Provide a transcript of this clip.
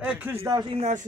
Э, ключ даш ин.